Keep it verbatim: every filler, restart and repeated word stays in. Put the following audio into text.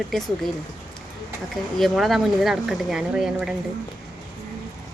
കിട്ടിയ സുഖമില്ല. ഓക്കെ, ഈ മോളതാ മുന്നിൽ നടക്കുന്നുണ്ട്, ഞാനും റിയാൻ ഇവിടെ ഉണ്ട്.